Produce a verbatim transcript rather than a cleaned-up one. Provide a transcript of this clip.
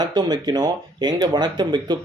வணக்கம் வைக்கணும், எங்கே வணக்கம் வைக்க.